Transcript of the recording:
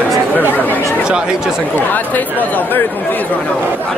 Very, very nice. Shout out HS and Co. My taste buds are very confused right now.